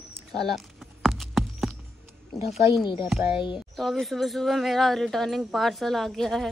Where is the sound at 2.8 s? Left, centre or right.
Centre.